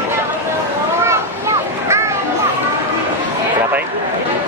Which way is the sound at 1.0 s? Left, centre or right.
Right.